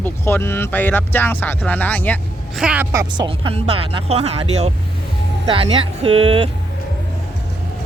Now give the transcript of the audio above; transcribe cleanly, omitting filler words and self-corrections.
บุคคลไปรับจ้างสาธารณะอย่างเงี้ยค่าปรับ 2,000 บาทนะข้อหาเดียว แต่อันเนี้ยคือ